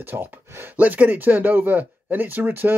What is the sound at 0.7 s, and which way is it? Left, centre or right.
Speech, right.